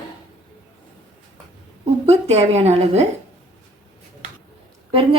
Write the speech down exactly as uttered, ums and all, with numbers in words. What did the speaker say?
உப்பு தேவையான அளவு, பெருங்காய.